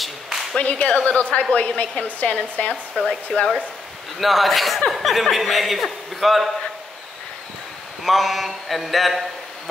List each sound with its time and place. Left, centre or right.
0.0 s a sound: centre
0.6 s a woman's voice: left
4.2 s a man's voice: centre
8.0 s a man's voice: centre